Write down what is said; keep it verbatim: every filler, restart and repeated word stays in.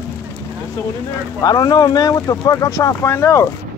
Is someone in there? I don't know, man. What the fuck? I'm trying to find out.